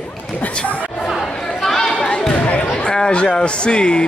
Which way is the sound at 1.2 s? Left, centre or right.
Left.